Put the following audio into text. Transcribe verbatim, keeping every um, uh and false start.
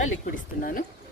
Liquid ఇస్తున్నాను.